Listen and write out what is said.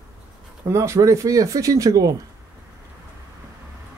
And that's ready for your fitting to go on.